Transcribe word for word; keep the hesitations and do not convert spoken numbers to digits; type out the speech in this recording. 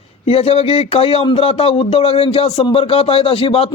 याच्यापैकी काही आमदार आता उद्धव ठाकरे यांच्या संपर्कात आहेत अशी बातमी.